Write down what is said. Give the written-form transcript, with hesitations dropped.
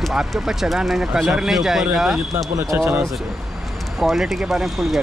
आपके ऊपर चलाना है, कलर नहीं जाएगा, जितना अपन अच्छा चला सके। क्वालिटी के बारे में फुल।